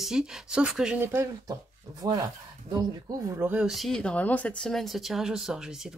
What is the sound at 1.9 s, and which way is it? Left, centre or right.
Speech, right.